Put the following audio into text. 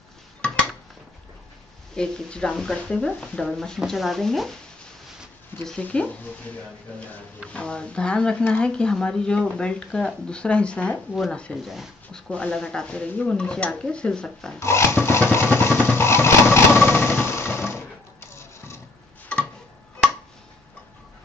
1 inch down करते हुए double machine चला देंगे, जिससे कि, और ध्यान रखना है कि हमारी जो बेल्ट का दूसरा हिस्सा है वो ना सिल जाए, उसको अलग हटाते रहिए, वो नीचे आके सिल सकता है।